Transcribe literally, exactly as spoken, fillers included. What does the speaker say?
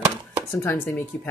Sometimes they make you